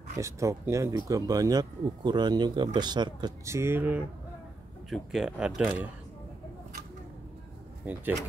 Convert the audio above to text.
Ini stoknya juga banyak, ukuran juga besar kecil juga ada ya. Ini jaket.